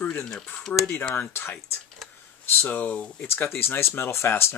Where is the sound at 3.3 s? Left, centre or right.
Left.